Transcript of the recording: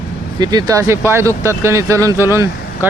सिटीत असे पाय दुखतात कणी चलून चलून.